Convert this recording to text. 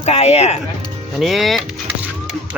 ไก่อ่ะ อันนี้